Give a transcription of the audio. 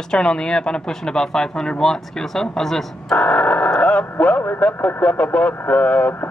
Just turn on the amp, I'm pushing about 500 watts QSO. How's this? Well, that puts up about